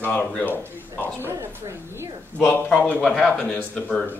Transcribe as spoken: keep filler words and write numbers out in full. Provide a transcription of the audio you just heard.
Not a real osprey. You had it up for a year. Well, probably what happened is the bird.